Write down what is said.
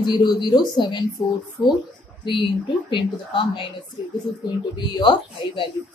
00744 3 into 10 to the power minus 3. This is going to be your I value.